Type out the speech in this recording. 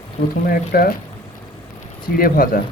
প্রথমে একটা চিড়ে ভাজা।